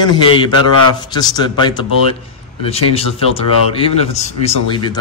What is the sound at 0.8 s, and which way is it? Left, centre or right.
Speech, centre.